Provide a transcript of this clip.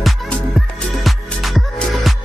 (no speech)